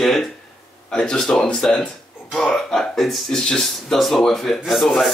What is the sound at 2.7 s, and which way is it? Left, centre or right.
Speech, centre.